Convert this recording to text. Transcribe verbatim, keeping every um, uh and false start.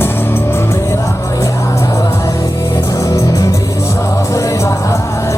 Мила моя, давай, пішов.